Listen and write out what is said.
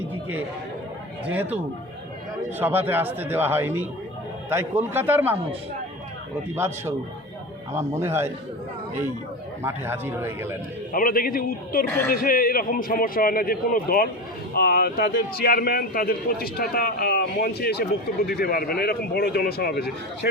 সিদ্দিকীকে যেহেতু সভাতে আসতে দেওয়া হয়নি, তাই কলকাতার মানুষ প্রতিবাদ স্বরূপ আমার মনে হয় এই মাঠে হাজির হয়ে গেলেন। আমরা দেখেছি উত্তরপ্রদেশে এরকম সমস্যা হয় না যে কোনো দল তাদের চেয়ারম্যান, তাদের প্রতিষ্ঠাতা মঞ্চে এসে বক্তব্য দিতে পারবে না এরকম বড় জনসমাবেশে।